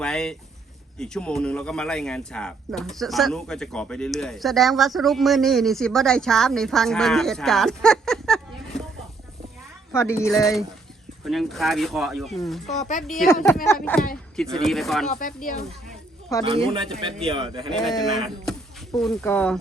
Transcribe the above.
ไว้อีกชั่วโมงหนึ่งเราก็มาไล่งานฉาบ เนาะ บ่าวนุก็จะก่อไปเรื่อย แสดงว่าสรุปมื้อนี้นี่สิบ่ได้ชาบนี่ฟังเบิ่งเหตุการณ์ พอดีเลย เพิ่นยังคาวิเคราะห์อยู่ ก่อแป๊บเดียวใช่ไหมคะพี่ชัย ทฤษฎีไปก่อน ก่อแป๊บเดียว พอดี ๆบ่าวนุน่าจะแป๊บเดียวแต่ทีนี้น่าจะนาน ปูนกอ